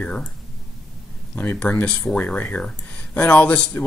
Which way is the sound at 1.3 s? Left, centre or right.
Left.